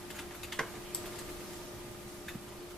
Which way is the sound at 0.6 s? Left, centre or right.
Centre.